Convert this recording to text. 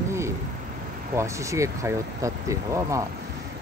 にこう足しげく通ったっていうのは、まあ。